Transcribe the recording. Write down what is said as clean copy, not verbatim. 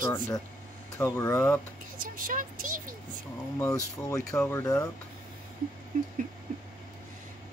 Starting to color up. Got some sharp teeth. Almost fully colored up.